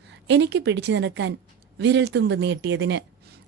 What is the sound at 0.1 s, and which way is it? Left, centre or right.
A woman's voice, right.